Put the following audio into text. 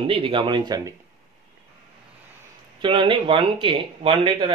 ఇది గమనించండి. చూడండి, 1కి 1 లీటర్.